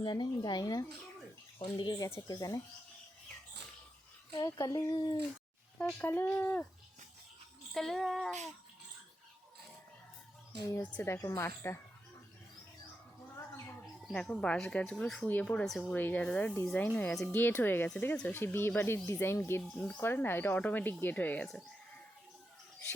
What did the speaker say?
জানে, জানি না কোন দিকে গেছে কে জানে। ও কালু, ও কালু, কালু। এই হচ্ছে দেখো মাঠটা, দেখো বাঁশ গাছগুলো শুয়ে পড়েছে পুরো, এই জায়গাটা ডিজাইন হয়ে গেছে, গেট হয়ে গেছে, ঠিক আছে? সেই বিয়ে বাড়ির ডিজাইন গেট করে না, এটা অটোমেটিক গেট হয়ে গেছে।